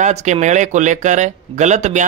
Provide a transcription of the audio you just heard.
के मेले को लेकर गलत बयान।